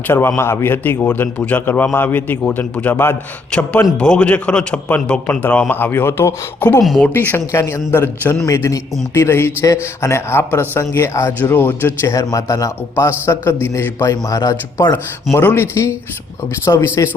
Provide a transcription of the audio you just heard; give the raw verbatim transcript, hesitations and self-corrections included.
ચરવામાં આવી હતી. ગોવર્ધન પૂજા કરવામાં આવી હતી. ગોવર્ધન પૂજા બાદ છપ્પન ભોગ જે ખરો, છપ્પન ભોગ પણ ધરવામાં આવ્યો હતો. ખૂબ મોટી સંખ્યાની અંદર જનમેદની ઉમટી રહી છે અને આ પ્રસંગે આજરોજ ચેહર માતાના ઉપાસક દિનેશભાઈ મહારાજ પણ મરોલીથી સવિશેષ.